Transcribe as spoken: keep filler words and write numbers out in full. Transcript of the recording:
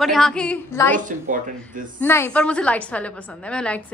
But यहाँ की light important this. नहीं, पर मुझे लाइट्स पहले पसंद है, मैं लाइट्स।